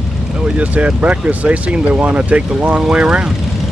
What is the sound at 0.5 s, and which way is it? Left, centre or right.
Speech, centre.